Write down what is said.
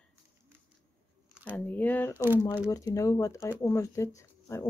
And here, oh my word, you know what I almost did? I